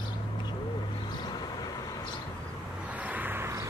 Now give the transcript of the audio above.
Sure.